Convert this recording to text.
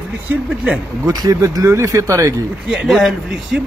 Flexible بدلها لي. قلت لي بدلوا لي في طريقي. قلت لي علاه ال flexible.